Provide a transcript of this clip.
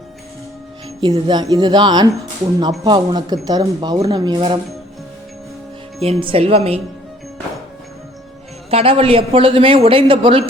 இதுதான் உன் அப்பா உனக்கு தரும் பௌர்ணமி வரம். என் செல்வமே, கடவுள் எப்பொழுதுமே உடைந்த பொருட்கள்.